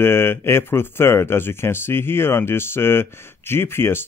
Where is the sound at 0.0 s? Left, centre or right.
Left.